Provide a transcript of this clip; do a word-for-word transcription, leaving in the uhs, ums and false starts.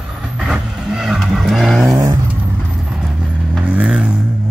(no speech)